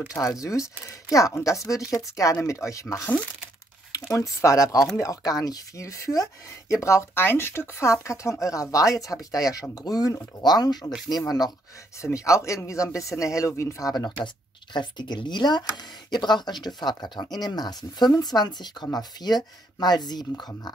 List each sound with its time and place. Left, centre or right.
0.5 s speech: left
7.2 s speech: left
12.0 s speech: left
13.9 s speech: left
18.9 s speech: left